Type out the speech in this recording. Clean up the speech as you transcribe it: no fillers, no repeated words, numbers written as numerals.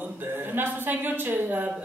እና ሱሰኞች።